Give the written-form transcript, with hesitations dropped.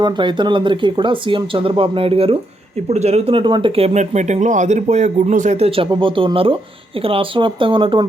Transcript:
రైతన్నులందరికీ కూడా సీఎం చంద్రబాబు నాయుడు గారు ఇప్పుడు జరుగుతున్నటువంటి కేబినెట్ మీటింగ్లో అదిరిపోయే గుడ్ న్యూస్ అయితే చెప్పబోతూ ఉన్నారు. ఇక రాష్ట్ర వ్యాప్తంగా ఉన్నటువంటి